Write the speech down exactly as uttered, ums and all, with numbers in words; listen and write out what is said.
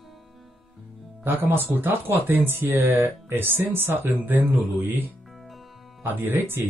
Dacă am ascultat cu atenție esența îndemnului, a direcției.